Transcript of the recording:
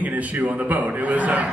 An issue on the boat. It was.